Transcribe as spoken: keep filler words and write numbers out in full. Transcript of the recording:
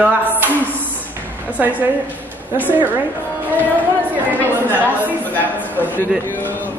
Assis. That's how you say it? Did I say it right? I don't want to say it. Did it?